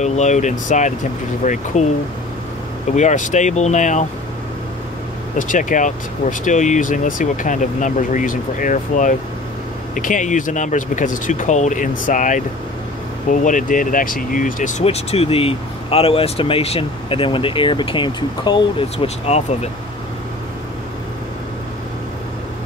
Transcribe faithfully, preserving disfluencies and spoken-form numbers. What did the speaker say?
Load inside, the temperatures are very cool, but we are stable now. Let's check out, we're still using, let's see what kind of numbers we're using for airflow. It can't use the numbers because it's too cold inside. Well, what it did, it actually used, it switched to the auto estimation, and then when the air became too cold, it switched off of it.